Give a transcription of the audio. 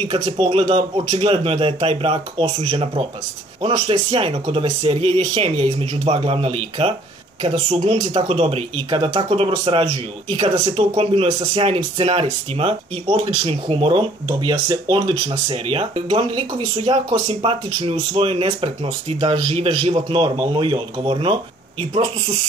I kad se pogleda, očigledno je da je taj brak osuđen na propast. Ono što je sjajno kod ove serije je hemija između dva glavna lika. Kada su glumci tako dobri i kada tako dobro sarađuju i kada se to kombinuje sa sjajnim scenaristima i odličnim humorom, dobija se odlična serija. Glavni likovi su jako simpatični u svojoj nespretnosti da žive život normalno i odgovorno i prosto su.